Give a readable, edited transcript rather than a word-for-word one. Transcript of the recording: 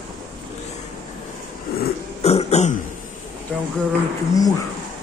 Там, короче, муж.